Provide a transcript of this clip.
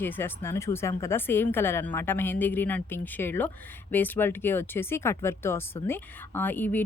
చేసేస్తున్నాను. చూసాం కదా, సేమ్ కలర్ అనమాట, మెహందీ green and pink షేడ్లో వేస్ట్ బెల్ట్కి వచ్చేసి కట్ వర్క్తో వస్తుంది. ఈ.